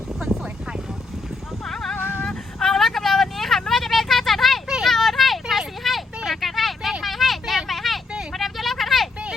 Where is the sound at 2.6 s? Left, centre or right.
Centre.